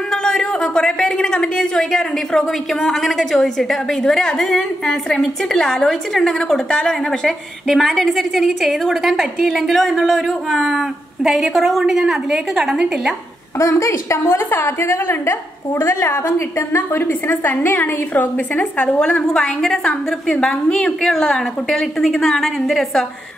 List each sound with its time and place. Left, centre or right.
0.1 s a woman's voice: centre
13.6 s a woman's voice: left
14.2 s a woman's voice: left
15.7 s a woman's voice: left
16.3 s a woman's voice: left
18.6 s a woman's voice: left
19.2 s a woman's voice: centre